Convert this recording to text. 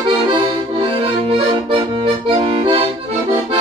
(no speech)